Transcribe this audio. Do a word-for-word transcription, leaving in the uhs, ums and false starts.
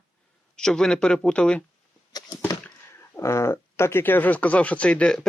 щоб ви не перепутали. Е, Так як я вже сказав, що це йде.